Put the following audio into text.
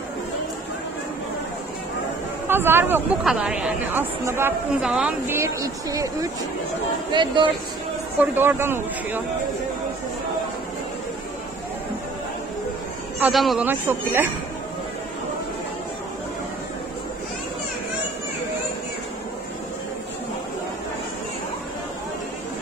Pazar yok, bu kadar yani. Aslında baktığın zaman 1, 2, 3 ve 4 koridordan oluşuyor. Adam olana çok bile.